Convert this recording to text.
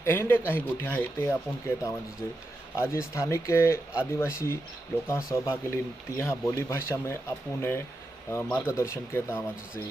एहंडे काही गोठे आहे ते आपण कहता आवाज। आज स्थानिक आदिवासी लोकां सहभाग लीन तिहा बोली भाषा में आपण मार्गदर्शन कहता आवाज।